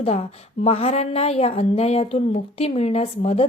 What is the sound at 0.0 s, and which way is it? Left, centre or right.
A woman's voice, left.